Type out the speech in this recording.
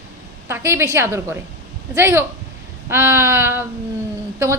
তাকেই বেশি আদর করে। যাই হোক, তোমাদের।